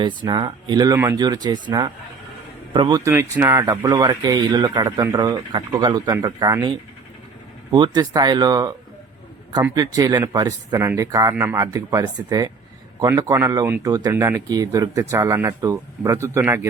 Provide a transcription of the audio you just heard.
వేసిన, ఇల్లులు మంజూరు చేసిన, ప్రభుత్వం ఇచ్చిన డబ్బుల వరకే ఇల్లులు కడుతుండ్రు, కట్టుకోగలుగుతుండ్రు. కానీ పూర్తి స్థాయిలో కంప్లీట్ చేయలేని పరిస్థితినండి. కారణం ఆర్థిక పరిస్థితే. కొండ కోణంలో ఉంటూ తినడానికి దొరికితే చాలు అన్నట్టు బ్రతుకుతున్న.